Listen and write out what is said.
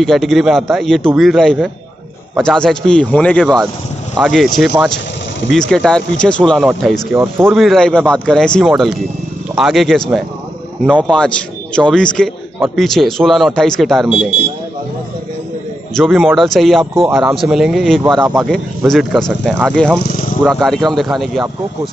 Category में आता है। ये two wheel drive है। 50 HP होने के बाद आगे 6 5 20 के टायर, पीछे 16 9 28 के। और four wheel drive में बात करें इसी मॉडल की तो आगे के इसमें 9 5 24 के और पीछे 16 9 28 के टायर मिलेंगे। जो भी मॉडल चाहिए आपको आराम से मिलेंगे, एक बार आप आगे विजिट कर सकते हैं। आगे हम पूरा कार्यक्रम दिखाने की आपको कोशिश।